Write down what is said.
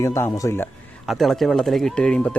താമസമില്ല. ആ തിളച്ച വെള്ളത്തിലേക്ക് ഇട്ട് കഴിയുമ്പോൾ.